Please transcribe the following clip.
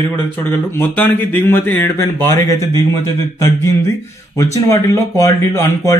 మీరు కూడా చూడగలరు. మొత్తానికి దిగుమతి నేటిపైన భారీగా అయితే దిగుమతి అయితే తగ్గింది. వచ్చిన వాటిల్లో క్వాలిటీలు అన్క్వాలిటీ.